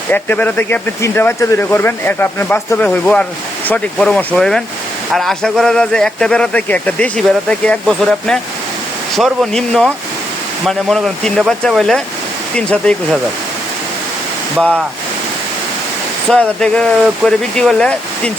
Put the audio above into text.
একটা বেড়া থেকে আপনি তিনটা বাচ্চা তৈরি করবেন, একটা আপনার বাস্তবে হইব আর সঠিক পরামর্শ হইবেন। আর আশা করা যায় যে একটা বেড়া থেকে, একটা দেশি বেড়া থেকে এক বছরে আপনি সর্বনিম্ন মানে মনে করেন তিনটা বাচ্চা পাইলে 3 7 21,000 বা 6,000 টাকা করে বিক্রি করলে 3।